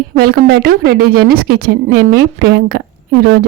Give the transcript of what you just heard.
Welcome back to Freddy Jenny's kitchen. నేను మీ ప్రియాంక. ఈరోజు